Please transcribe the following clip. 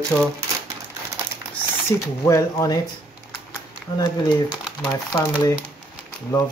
To sit well on it, and I believe my family love.